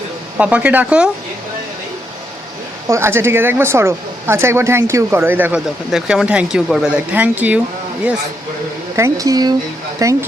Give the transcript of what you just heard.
পাপাকে ডাকো। ও আচ্ছা ঠিক আছে, একবার সরো। আচ্ছা একবার thank you করো। এই দেখো দেখো দেখো কেমন thank you করবে, দেখ। Thank you, yes, thank you, thank.